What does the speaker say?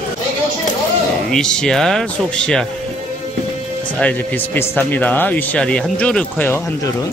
위씨알, 속씨알 사이즈 비슷비슷합니다. 위씨알이 한 줄은 커요. 한 줄은.